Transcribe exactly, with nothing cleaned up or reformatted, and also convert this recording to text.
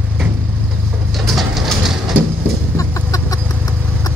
(no speech)